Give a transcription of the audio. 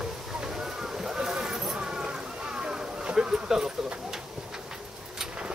壁絶対上がったから。